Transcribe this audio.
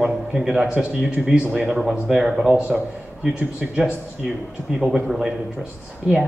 Can get access to YouTube easily and everyone's there, but also YouTube suggests you to people with related interests. Yeah.